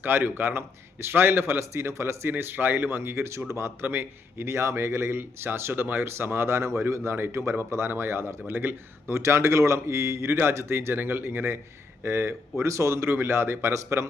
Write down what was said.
കാര്യവും. കാരണം ഇസ്രായേലിനെ ഫലസ്തീനും ഫലസ്തീനെ ഇസ്രായേലും അംഗീകരിച്ചുകൊണ്ട് മാത്രമേ ഇനി ആ മേഖലയിൽ ശാശ്വതമായൊരു സമാധാനം വരൂ എന്നതാണ് ഏറ്റവും പരമപ്രധാനമായ യാഥാർത്ഥ്യം. അല്ലെങ്കിൽ നൂറ്റാണ്ടുകളോളം ഈ ഇരു രാജ്യത്തെയും ജനങ്ങൾ ഇങ്ങനെ ഒരു സ്വാതന്ത്ര്യവുമില്ലാതെ പരസ്പരം